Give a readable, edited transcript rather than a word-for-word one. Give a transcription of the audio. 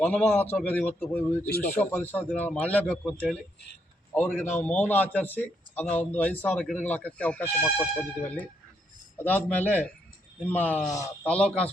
ವನಮಹೋತ್ಸವ ಬೇರೆ ಇವತ್ತು ವಿಶ್ವ ಪರಿಸರ ದಿನ ಮಾಡಲೇಬೇಕು ಅಂತೇಳಿ ಅವರಿಗೆ ನಾವು ಮೌನ ಆಚರಿಸಿ ಅದನ್ನ ಒಂದು 5,000 ಗಿಡಗಳು ಹಾಕೋಕ್ಕೆ ಅವಕಾಶ ಮಾಡಿಕೊಟ್ಟು ಬಂದಿದ್ದೀವಿ ಅಲ್ಲಿ. ಅದಾದಮೇಲೆ ನಿಮ್ಮ ತಾಲೂಕು.